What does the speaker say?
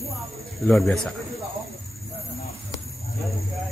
Luar biasa.